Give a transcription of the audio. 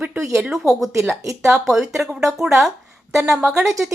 ಬಿಟ್ಟು ಎಲ್ಲೂ ಹೋಗುತ್ತಿಲ್ಲ. ಇತ್ತ ಪವಿತ್ರಗೌಡ ಕೂಡ ತನ್ನ ಮಗಳ ಜೊತೆ.